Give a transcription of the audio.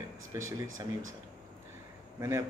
Specially Shamim sir. मैंने।